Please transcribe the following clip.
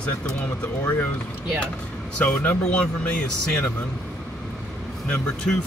Is that the one with the Oreos? Yeah. So number one for me is cinnamon. Number two